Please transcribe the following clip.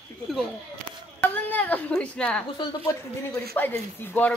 কি করবো? করিস না। গোসল তো প্রতিদিনই করি, পাই যাচ্ছি গরম।